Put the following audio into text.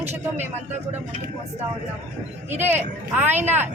ఆకాంక్షతో మేమంతా కూడా ముందుకు వస్తూ ఉన్నాము. ఇదే ఆయన.